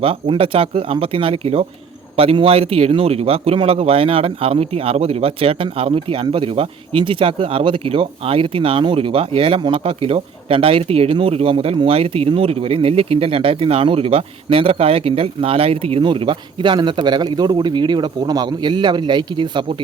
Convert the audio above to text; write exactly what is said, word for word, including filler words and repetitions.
ഉണ്ടച്ചാക്ക് അമ്പത്തിനാല് കിലോ പതിമൂവായിരത്തി എഴുന്നൂറ് രൂപ. കുരുമുളക് വയനാടൻ അറുന്നൂറ്റി അറുപത് രൂപ. ചേട്ടൻ അറുന്നൂറ്റി അൻപത് രൂപ. ഇഞ്ചിച്ചാക്ക് അറുപത് കിലോ ആയിരത്തി നാനൂറ് രൂപ. ഏലം ഉണക്ക കിലോ രണ്ടായിരത്തി എഴുന്നൂറ് രൂപ മുതൽ മൂവായിരത്തി ഇരുന്നൂറ് രൂപ വരെ. നെല്ല് കിൻഡൽ രണ്ടായിരത്തി നാനൂറ് രൂപ. നേന്ത്രക്കായ കിൻഡൽ നാലായിരത്തി ഇരുന്നൂറ് രൂപ. ഇതാണ് ഇന്നത്തെ വിലകൾ. ഇതോടുകൂടി വീഡിയോ ഇവിടെ പൂർണ്ണമാകുന്നു. എല്ലാവരും ലൈക്ക് ചെയ്ത് സപ്പോർട്ട്.